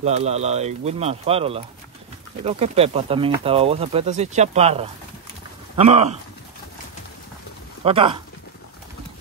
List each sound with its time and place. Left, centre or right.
0.0 s speech: centre
7.8 s speech: centre